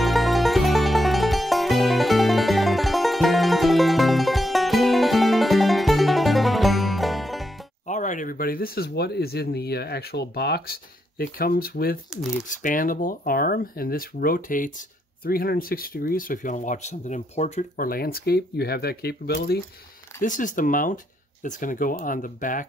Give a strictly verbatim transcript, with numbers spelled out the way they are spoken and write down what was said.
All right, everybody, this is what is in the uh, actual box. It comes with the expandable arm, and this rotates three hundred sixty degrees, so if you wanna watch something in portrait or landscape, you have that capability. This is the mount that's gonna go on the back.